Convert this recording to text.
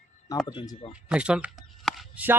45பா. Next one.